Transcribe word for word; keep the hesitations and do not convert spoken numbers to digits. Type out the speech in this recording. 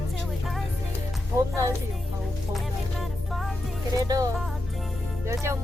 봄 날씨요. 봄 날씨. 그래도 요즘.